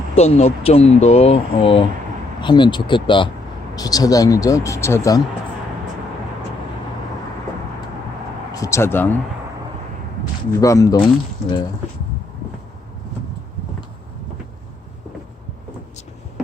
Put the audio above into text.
어떤 업종도 하면 좋겠다. 주차장이죠. 주차장. 주차장. 유감동. 예.